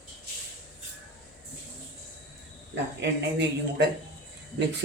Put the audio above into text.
എണ്ണയും നെയ്യും കൂടെ മിക്സ്.